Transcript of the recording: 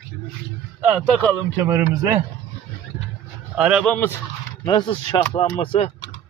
Ha, takalım kemerimizi. Arabamız nasıl şahlanması?